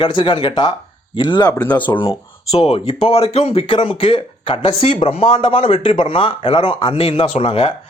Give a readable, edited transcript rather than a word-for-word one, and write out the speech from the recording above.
கிடச்சிருக்கான்னு கேட்டால் இல்லை அப்படின்னு தான் சொல்லணும். ஸோ இப்போ வரைக்கும் விக்ரமுக்கு கடைசி பிரம்மாண்டமான வெற்றி படம்னா எல்லாரும் அன்னின்னு தான் சொன்னாங்க.